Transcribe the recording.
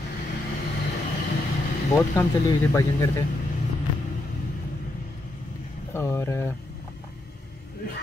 बहुत कम चली हुई थी भाईजान थे। और।